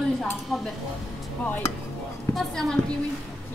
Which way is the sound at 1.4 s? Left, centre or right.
Centre.